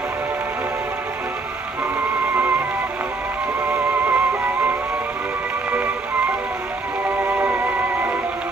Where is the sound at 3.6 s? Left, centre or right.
Centre.